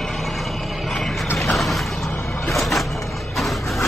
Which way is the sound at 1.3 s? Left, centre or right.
Centre.